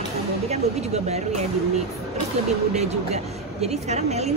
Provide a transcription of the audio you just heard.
Bobby kan Bobby juga baru ya di Mix, terus lebih muda juga. Jadi sekarang Melin.